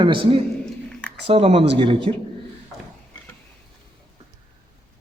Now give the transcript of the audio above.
Sağlamanız gerekir.